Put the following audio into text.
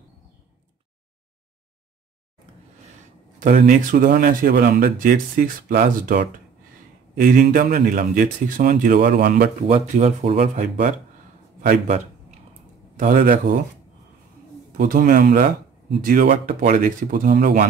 তাহলে নেক্সট উদাহরণে আসি। এবার আমরা Z6 plus dot এই রিংটা আমরা নিলাম, Z6 সমান 0 বার, 1 বার, 2 বার, 3 বার, 4 বার, 5 বার, 5 বার। তাহলে দেখো প্রথমে আমরা 0 বারটা পরে দেখছি, প্রথমে আমরা 1।